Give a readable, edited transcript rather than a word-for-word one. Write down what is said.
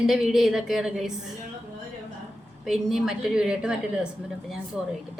എന്റെ വീഡിയോ ഇതൊക്കെയാണ് ഗൈസ്. അപ്പോൾ ഇനി മറ്റൊരു വീഡിയോ ആയിട്ട് മറ്റൊരു ദിവസം വരും. അപ്പോൾ ഞാൻ ചോറ് കഴിക്കട്ടെ.